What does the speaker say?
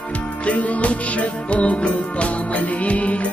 Ты лучше Богу помолись.